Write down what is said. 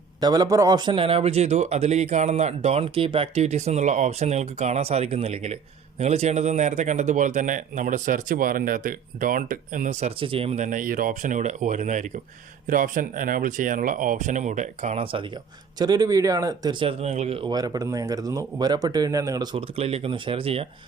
Developer option enable ചെയ്തു. അതിൽ ഈ കാണുന്ന don't keep activities എന്നുള്ള ഓപ്ഷൻ നിങ്ങൾക്ക് കാണാൻ സാധിക്കുന്നില്ലെങ്കിൽ നിങ്ങൾ ചെയ്യേണ്ടത് നേരത്തെ കണ്ടതുപോലെ തന്നെ നമ്മുടെ സെർച്ച് ബാറിന്റെ അകത്ത് ഡോണ്ട് എന്ന് സെർച്ച് ചെയ്യുമ്പോൾ തന്നെ ഈ ഒരു ഓപ്ഷൻ ഇവിടെ വരുന്നതായിരിക്കും. ഈ ഒരു ഓപ്ഷൻ എനേബിൾ ചെയ്യാനുള്ള ഓപ്ഷനും ഇവിടെ കാണാൻ സാധിക്കും. ചെറിയൊരു വീഡിയോ ആണ്, തീർച്ചയായിട്ടും നിങ്ങൾക്ക് ഉപകാരപ്പെടുമെന്ന് ഞാൻ കരുതുന്നു. ഉപകാരപ്പെട്ട് കഴിഞ്ഞാൽ നിങ്ങളുടെ സുഹൃത്തുക്കളിലേക്കൊന്ന് ഷെയർ ചെയ്യുക.